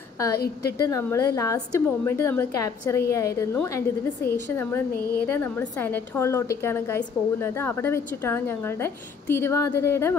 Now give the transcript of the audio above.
ഇട്ടിട്ട് നമ്മൾ last moment നമ്മൾ ക്യാപ്ചർ ചെയ്യായിരുന്നു. ആൻഡ് ഇതിന് ശേഷം നമ്മൾ നേരെ നമ്മൾ സെനറ്റ് ഹാളിലോട്ടേക്കാണ് ഗൈസ് പോകുന്നത്. അവിടെ വെച്ചിട്ടാണ് ഞങ്ങളുടെ തിരുവാതിരയുടെ.